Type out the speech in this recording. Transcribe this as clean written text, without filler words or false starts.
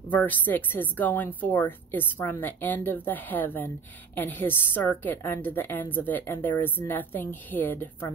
Verse 6, his going forth is from the end of the heaven, and his circuit unto the ends of it, and there is nothing hid from